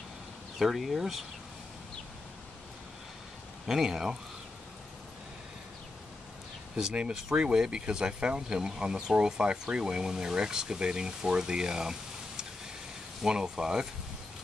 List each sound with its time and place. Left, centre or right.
0.6 s speech: centre
3.6 s speech: centre
6.8 s speech: right